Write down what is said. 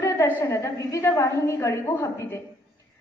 ದೂರದರ್ಶನದ ವಿವಿಧ ವಾಹಿನಿಗಳಿಗೂ ಹಬ್ಬಿದೆ.